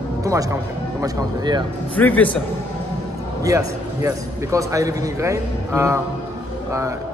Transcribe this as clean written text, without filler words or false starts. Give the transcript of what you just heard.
Too much country. Too much country. Yeah. Free visa. Yes. Because I live in Ukraine.